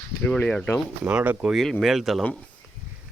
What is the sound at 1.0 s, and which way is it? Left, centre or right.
Speech, right.